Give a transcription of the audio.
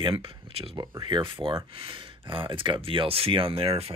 GIMP, which is what we're here for. It's got VLC on there. If